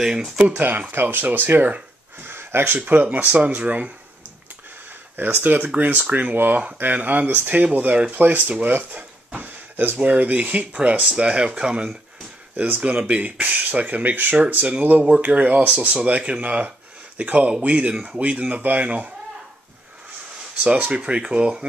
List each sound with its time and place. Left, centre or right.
0.0 s speech: centre
0.6 s speech: right
2.1 s a sound: right
2.8 s speech: right
5.1 s speech: right; by 11.8 s centre
12.5 s speech: right
20.6 s speech: right